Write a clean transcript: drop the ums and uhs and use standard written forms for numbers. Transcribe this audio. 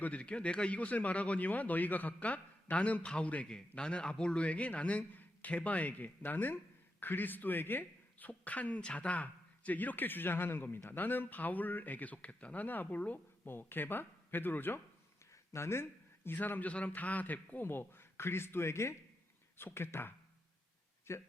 읽어드릴게요. 내가 이것을 말하거니와 너희가 각각 나는 바울에게, 나는 아볼로에게, 나는 게바에게, 나는 그리스도에게 속한 자다. 이제 이렇게 주장하는 겁니다. 나는 바울에게 속했다. 나는 아볼로, 뭐 게바, 베드로죠. 나는 이 사람 저 사람 다 됐고 뭐 그리스도에게 속했다. 이제